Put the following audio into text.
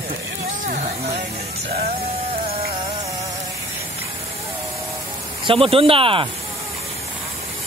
Iso mudhun ta?